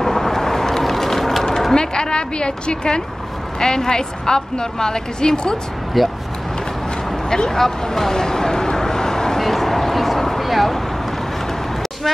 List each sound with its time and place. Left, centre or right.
0.0 s vehicle: centre
1.7 s a woman's voice: left
6.0 s speech: centre
7.2 s a sound: left
9.4 s speech: centre
10.0 s a sound: centre